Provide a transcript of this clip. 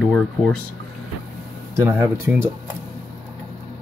Door, of course. Then I have a Tunze.